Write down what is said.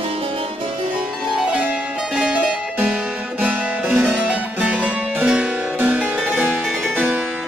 (no speech)